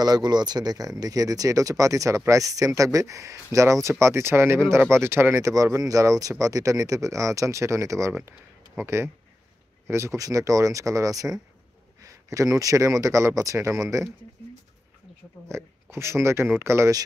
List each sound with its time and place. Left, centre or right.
0.0 s speech: right
5.4 s speech: right
15.4 s speech: right